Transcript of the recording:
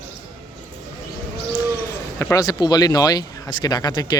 এরপর আছে পূবালী 9, আজকে ঢাকা থেকে।